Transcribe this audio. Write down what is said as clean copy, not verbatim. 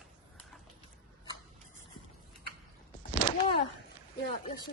Ja, jeg.